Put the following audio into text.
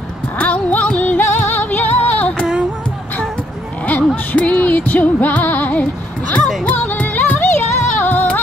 I wanna love you and treat you right. I wanna love you.